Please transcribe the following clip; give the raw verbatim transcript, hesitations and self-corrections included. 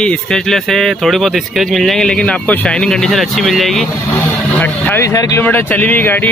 Scratchless है, थोड़ी बहुत स्क्रैच मिल जाएंगे, लेकिन आपको शाइनिंग कंडीशन अच्छी मिल जाएगी। अट्ठाईस हज़ार किलोमीटर चली हुई गाड़ी।